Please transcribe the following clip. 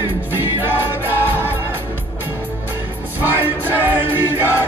Wieder da. Zweite Liga.